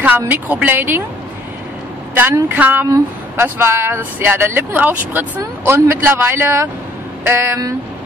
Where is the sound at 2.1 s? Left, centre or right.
Right.